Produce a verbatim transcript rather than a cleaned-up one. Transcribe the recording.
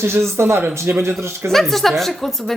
Się zastanawiam, czy nie będzie troszeczkę za Jak coś na niskie. przykład sobie.